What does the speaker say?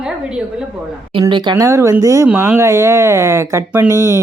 வீடியோக்குள்ளே போகலாம். என்னுடைய கணவர் வந்து மாங்காயை கட் பண்ணி.